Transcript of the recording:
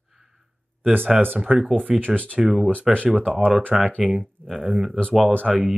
This has some pretty cool features too, especially with the auto tracking and as well as how you